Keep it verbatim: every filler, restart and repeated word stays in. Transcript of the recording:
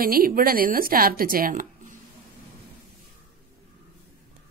ഇനി ഇവിടെ നിന്ന് സ്റ്റാർട്ട് ചെയ്യണം.